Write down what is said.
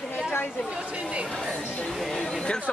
Can